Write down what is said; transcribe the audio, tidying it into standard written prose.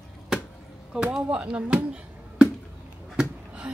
Kawawa naman.